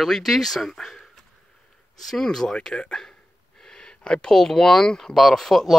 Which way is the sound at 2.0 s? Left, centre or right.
Centre.